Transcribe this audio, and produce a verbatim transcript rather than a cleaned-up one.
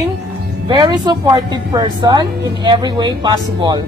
Very supportive person in every way possible.